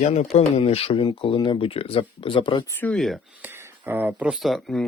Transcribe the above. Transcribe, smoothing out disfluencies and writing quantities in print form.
Я не впевнений, що він коли-небудь запрацює. Просто.